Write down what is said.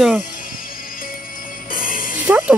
Is that the